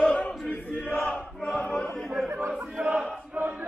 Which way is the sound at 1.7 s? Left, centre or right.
Centre.